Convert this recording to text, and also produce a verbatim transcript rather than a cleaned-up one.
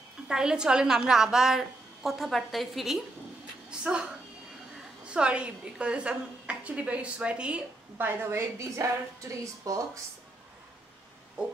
তাইলে চলেন আমরা আবার কথাবার্তায় ফিরি। So sorry because I'm actually very sweaty. By the way, these are today's books.